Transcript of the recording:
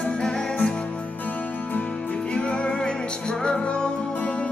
Ask if you're in trouble.